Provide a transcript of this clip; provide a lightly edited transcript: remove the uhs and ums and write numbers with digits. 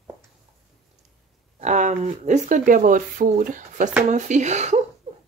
This could be about food for some of you.